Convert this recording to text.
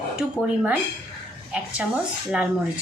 একটু পরিমাণ 1 চামচ লাল মরিচ।